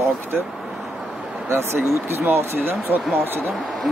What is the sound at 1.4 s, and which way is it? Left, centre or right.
Speech, right.